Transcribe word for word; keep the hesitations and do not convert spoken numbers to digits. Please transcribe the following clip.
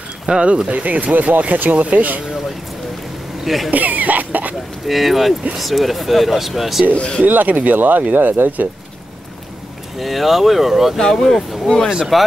Oh, look, you think it's worthwhile catching all the fish? Yeah. Yeah, mate. Still got a feed, I suppose. Yeah, you're lucky to be alive, you know that, don't you? Yeah, oh, we're all right. No, we were, we were in the boat.